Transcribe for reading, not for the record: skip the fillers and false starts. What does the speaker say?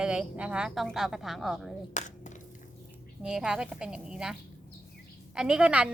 เลยนะคะ ต้องเอากระถางออกเลย นี่ค่ะก็จะเป็นอย่างนี้นะ อันนี้ขนาด